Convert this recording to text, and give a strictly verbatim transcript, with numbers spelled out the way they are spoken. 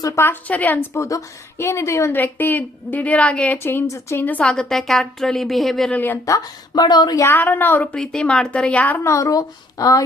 ಸ್ವಲ್ಪ ಆಶ್ಚರ್ಯ ಅನ್ಸ್ಬೋದು, ಏನಿದು ಈ ಒಂದು ವ್ಯಕ್ತಿ ದಿಢೀರಾಗೆ ಚೇಂಜ್ ಚೇಂಜಸ್ ಆಗುತ್ತೆ ಕ್ಯಾರೆಕ್ಟ್ರಲ್ಲಿ, ಬಿಹೇವಿಯರಲ್ಲಿ ಅಂತ. ಬಟ್ ಅವರು ಯಾರನ್ನ ಅವರು ಪ್ರೀತಿ ಮಾಡ್ತಾರೆ, ಯಾರನ್ನ ಅವರು.